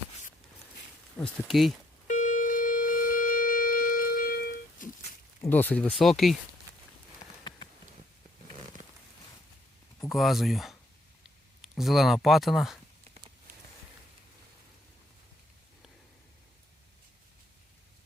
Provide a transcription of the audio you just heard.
Ось такий. Досить високий. Показую. Зелена патина.